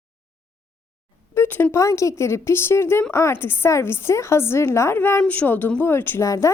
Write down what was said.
Bütün pankekleri pişirdim. Artık servisi hazırlar. Vermiş olduğum bu ölçülerden.